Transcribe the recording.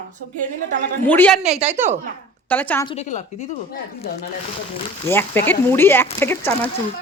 সব খেয়ে নিলে টানাটানি। মুড়ি আর নেই তাই তো? তাহলে চানাচুর রেখে লাভ কি, দিয়ে দেবো? এক প্যাকেট মুড়ি, এক প্যাকেট চানাচুর।